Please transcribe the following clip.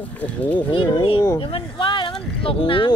โอ้โหโอ้โห เดี๋ยวมันว่ายแล้วมันลงน้ำ